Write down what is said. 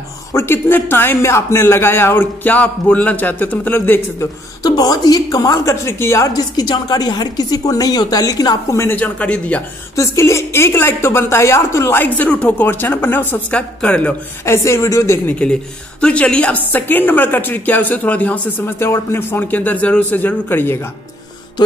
और कितने टाइम में आपने लगाया और क्या आप बोलना चाहते हो, तो मतलब देख सकते हो। तो बहुत ही कमाल का ट्रिक है यार, जिसकी जानकारी हर किसी को नहीं होता है, लेकिन आपको मैंने जानकारी दिया। तो इसके लिए एक लाइक तो बनता है यार, तो लाइक जरूर ठोको और चैनल पर नए सब्सक्राइब कर लो ऐसे ही वीडियो देखने के लिए। तो चलिए अब सेकेंड नंबर का ट्रिक क्या है उसे थोड़ा ध्यान से समझते हैं और अपने फोन के अंदर जरूर से जरूर करिएगा। तो